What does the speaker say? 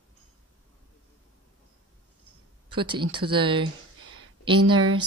Put into the inner